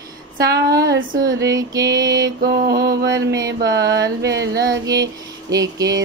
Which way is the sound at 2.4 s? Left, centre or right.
Right.